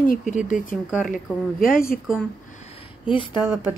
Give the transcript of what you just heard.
Перед этим карликовым вязиком и стала